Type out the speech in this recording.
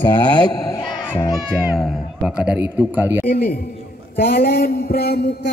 Saja. Maka dari itu kalian ini calon pramuka.